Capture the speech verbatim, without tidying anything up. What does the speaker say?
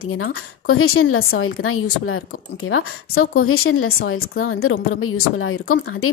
பார்த்தீங்கன்னா கொஹேஷன்லெஸ் சாயிலுக்கு தான் யூஸ்ஃபுல்லாக இருக்கும், ஓகேவா? ஸோ கொஹேஷன்லெஸ் சாயில்ஸ்க்கு தான் வந்து ரொம்ப ரொம்ப யூஸ்ஃபுல்லாக இருக்கும். அதே.